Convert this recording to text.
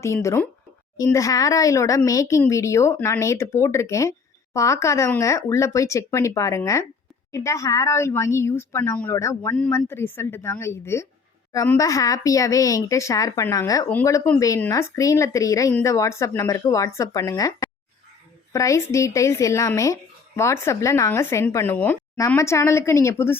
தீந்துரும். இந்த hair ஆயிலோட making video நான் நேற்று போட்டிருக்கேன். பார்க்காதவங்க உள்ளே போய் செக் பண்ணி பாருங்கள். கிட்ட ஹேர் ஆயில் வாங்கி யூஸ் பண்ணவங்களோட 1 மந்த் ரிசல்ட் தாங்க இது. ரொம்ப ஹாப்பியாகவே என்கிட்ட ஷேர் பண்ணாங்க. உங்களுக்கும் வேணும்னா ஸ்க்ரீனில் தெரிகிற இந்த வாட்ஸ்அப் நம்பருக்கு வாட்ஸ்அப் பண்ணுங்கள். ப்ரைஸ் டீட்டெயில்ஸ் எல்லாமே வாட்ஸ்அப்பில் நாங்கள் சென்ட் பண்ணுவோம். நம்ம சேனலுக்கு நீங்கள் புதுசு.